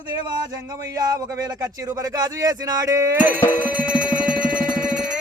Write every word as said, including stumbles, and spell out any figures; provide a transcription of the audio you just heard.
దేవా జంగమయ్యా ఒకవేళ కచ్చిరు బరకాజు చేసినాడే.